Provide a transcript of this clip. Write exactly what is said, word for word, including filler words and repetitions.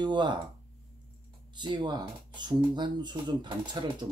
찌와 찌와 순간수정 단차를 좀.